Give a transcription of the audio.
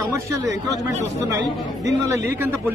Commercial encroachments వస్తున్నాయి. దీనివల్ల lake అంతా.